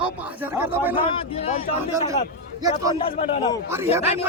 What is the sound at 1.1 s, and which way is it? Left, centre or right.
Speech, centre.